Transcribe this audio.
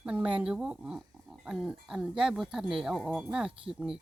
มันแมนอยู่บ่ อันยายบ่ทันได้เอาออกหน้าคลิปนี้